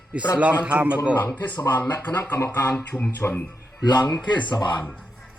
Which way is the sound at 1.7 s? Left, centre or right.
Left.